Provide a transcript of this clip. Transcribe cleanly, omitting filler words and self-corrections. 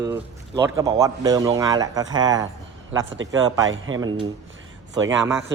รถก็บอกว่าเดิมโรงงานแหละก็แค่ wrap สติกเกอร์ไปให้มัน สวยงามมากขึ้น.